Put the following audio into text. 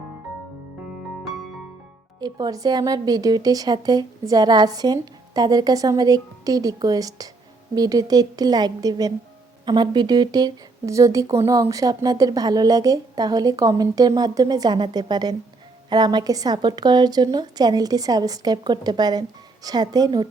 এ পর্যায়ে আমার ভিডিওটির সাথে যারা আছেন তাদের কাছে আমার একটি রিকোয়েস্ট, ভিডিওতে একটি লাইক দিবেন। আমার ভিডিওটির যদি কোনো অংশ আপনাদের ভালো লাগে তাহলে কমেন্টের মাধ্যমে জানাতে পারেন, আর আমাকে সাপোর্ট করার জন্য চ্যানেলটি সাবস্ক্রাইব করতে পারেন। সাথে।